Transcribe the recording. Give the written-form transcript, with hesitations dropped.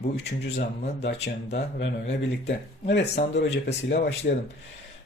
Bu üçüncü zammı Dacia'nın da Renault ile birlikte. Evet, Sandero cephesiyle başlayalım.